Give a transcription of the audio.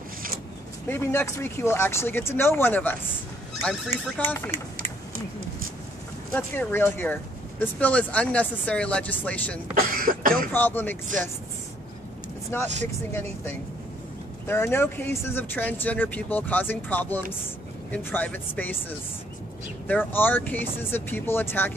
Maybe next week he will actually get to know one of us. I'm free for coffee. Let's get real here. This bill is unnecessary legislation. No problem exists. It's not fixing anything. There are no cases of transgender people causing problems in private spaces. There are cases of people attacking